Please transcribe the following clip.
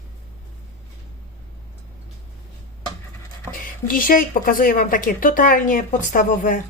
Dzisiaj pokazuję Wam takie totalnie podstawowe